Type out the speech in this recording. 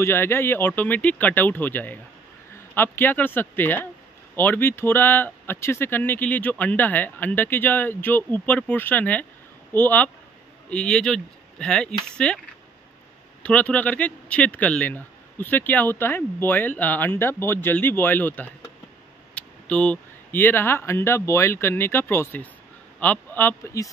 जाएगा, ये automatic cut out हो जाएगा। आप क्या कर सकते हैं, और भी थोड़ा अच्छे से करने के लिए जो अंडा है, अंडा के जो ऊपर पोर्शन है वो आप ये जो है इससे थोड़ा थोड़ा करके छेद कर लेना। उससे क्या होता है, अंडा बहुत जल्दी बॉयल होता है। तो ये रहा अंडा बॉयल करने का प्रोसेस। आप इस।